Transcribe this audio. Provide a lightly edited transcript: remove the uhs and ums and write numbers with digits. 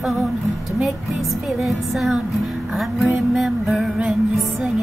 Phone to make these feelings sound. I'm remembering you singing.